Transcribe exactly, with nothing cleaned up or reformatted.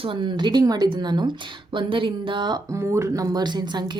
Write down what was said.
ಒಂದು ರೀಡಿಂಗ್ ಮಾಡಿದ್ದು ನಾನು ಒಂದರಿಂದ ಮೂರು ನಂಬರ್ಸ್ ಏನು ಸಂಖ್ಯೆ.